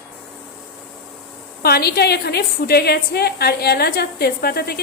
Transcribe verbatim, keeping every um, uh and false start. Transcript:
পানিটা এখানে ফুটে গেছে আর এলাচ আর তেজপাতা থেকে।